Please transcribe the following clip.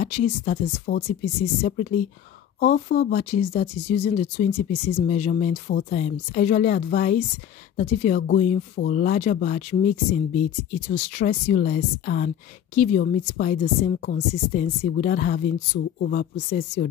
Batches, that is 40 pieces separately, or 4 batches, that is using the 20 pieces measurement 4 times. I usually advise that if you are going for larger batch, mix in bits, it will stress you less and give your meat pie the same consistency without having to overprocess your